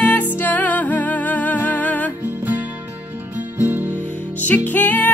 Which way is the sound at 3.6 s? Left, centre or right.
Right.